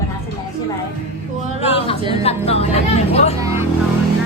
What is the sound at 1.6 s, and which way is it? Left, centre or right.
A woman's voice, centre.